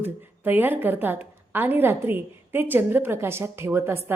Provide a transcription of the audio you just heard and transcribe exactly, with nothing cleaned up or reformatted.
तयार करतात आणि रात्री ते चंद्रप्रकाशात ठेवत असतात.